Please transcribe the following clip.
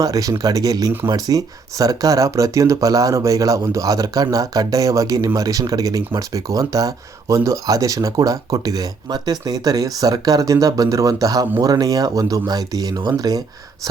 Ration ಕಾರ್ಡ್ಗೆ link ಮಾಡಿಸಿ. ಸರ್ಕಾರ ಪ್ರತಿಯೊಂದು ಫಲಾನುಭವಿಗಳ ಒಂದು ಆಧಾರ್ ಕಾರ್ಡ್ನ ಕಡ್ಡಾಯವಾಗಿ ನಿಮ್ಮ ರೇಷನ್ ಕಾರ್ಡ್ಗೆ ಲಿಂಕ್ ಮಾಡಿಸಬೇಕು ಅಂತ ಒಂದು ಆದೇಶನ ಕೂಡ ಕೊಟ್ಟಿದೆ. ಮತ್ತೆ ಸ್ನೇಹಿತರೆ, ಸರ್ಕಾರದಿಂದ ಬಂದಿರುವಂತಹ ಮೂರನೆಯ ಒಂದು ಮಾಹಿತಿ ಏನು ಅಂದರೆ,